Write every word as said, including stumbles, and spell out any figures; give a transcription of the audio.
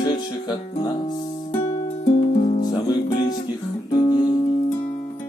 Ушедших от нас самых близких людей.